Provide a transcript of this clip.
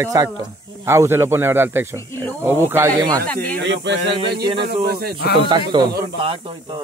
Exacto. Ah, usted lo pone, ¿verdad? El texto. O busca a alguien más. Su contacto. Contacto y todo.